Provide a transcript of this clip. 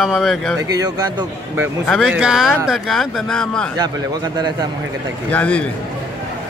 Vamos a ver. Es que yo canto música. A ver, canta, canta, nada más. Ya, pero le voy a cantar a esta mujer que está aquí. Ya, dile.